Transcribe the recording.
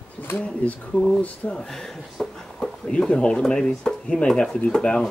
That is cool stuff. You can hold it, maybe. He may have to do the balance.